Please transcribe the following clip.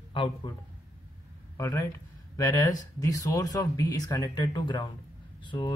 output. Alright, whereas the source of B is connected to ground. So